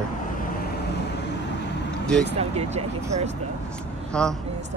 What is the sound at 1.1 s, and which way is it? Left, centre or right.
Vehicle, left.